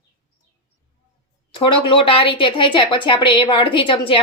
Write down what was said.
થોડોક લોટ આ રીતે થઈ જાય પછી આપણે એમાં અડધી ચમચી.